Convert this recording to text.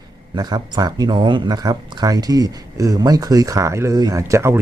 นะครับ ฝากพี่น้องนะครับ ใครที่ไม่เคยขายเลยจะเอา